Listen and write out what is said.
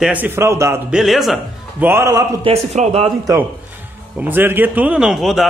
Teste fraudado, beleza? Bora lá pro teste fraudado então. Vamos erguer tudo, não vou dar.